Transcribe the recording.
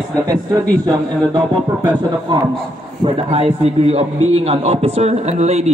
The best tradition and the noble profession of arms, for the highest degree of being an officer and lady.